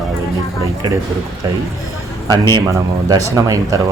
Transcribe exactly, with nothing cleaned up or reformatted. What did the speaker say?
అవన్నీ కూడా ఇక్కడే దొరుకుతాయి. అన్నీ మనము దర్శనం అయిన తర్వాత.